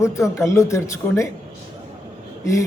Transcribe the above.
ప్రభుత్వం కళ్ళు తెరుచుకొని ఈ